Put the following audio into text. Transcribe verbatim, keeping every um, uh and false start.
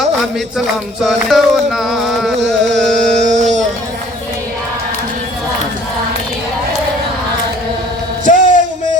आम्हीच आमचा होणार. जय.